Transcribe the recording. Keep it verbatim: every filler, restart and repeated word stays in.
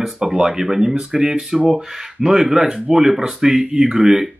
С подлагиваниями, скорее всего. Но играть в более простые игры.